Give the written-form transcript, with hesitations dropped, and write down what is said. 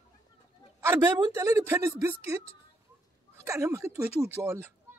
A re baby o ntele di-penis biscuit. Ka nama ke tloetše o jola.